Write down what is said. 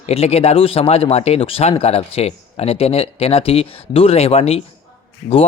એટલે કે દારૂ સમાજ માટે નુકસાનકારક છે અને તેનાથી દૂર રહેવાની. ગોવા.